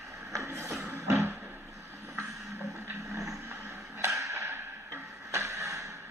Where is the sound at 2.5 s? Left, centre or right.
Right.